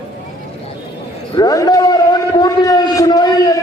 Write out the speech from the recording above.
రెండవ రౌండ్ పూర్తి చేసుకున్నాయి.